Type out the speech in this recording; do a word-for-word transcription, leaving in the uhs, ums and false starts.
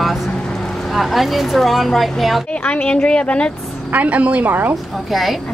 Uh, onions are on right now. Hey, I'm Andrea Bennett. I'm Emily Morrow. Okay.